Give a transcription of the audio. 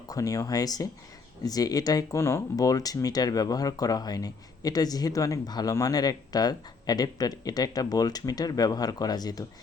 লক্ষণীয় হয়েছে যে এটায় কোনো ভোল্ট মিটার ব্যবহার করা হয়নি। এটা যেহেতু অনেক ভালো মানের একটা অ্যাডাপ্টার, এটা একটা ভোল্ট মিটার ব্যবহার করা যেত।